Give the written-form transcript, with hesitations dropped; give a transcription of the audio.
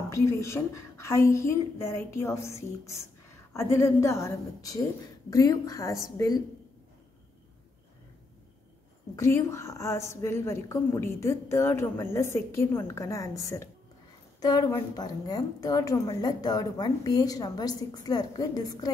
Abbreviation high yield variety of seeds. அதிலிருந்து ஆரம்பித்து grieve ஹாஸ்வெல் வரைக்கும் முடியுது. Third ரோமனில் second ஒன்க்கான answer. Third one பாருங்கள். Third ரோமனில் third one page number 6ல் இருக்குது. டிஸ்கிரைப்.